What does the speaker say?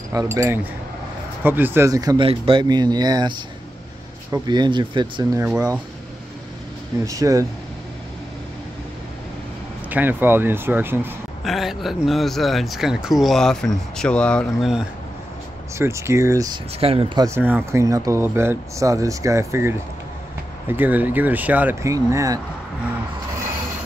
Bada bang. Hope this doesn't come back to bite me in the ass. Hope the engine fits in there well. And it should. Kind of follow the instructions. All right, letting those just kind of cool off and chill out. I'm gonna switch gears. It's kind of been putzing around cleaning up a little bit. Saw this guy, figured I'd give it a shot at painting that.